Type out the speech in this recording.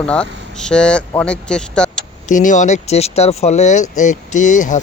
না। তিনি অনেক চেষ্টার ফলে একটি।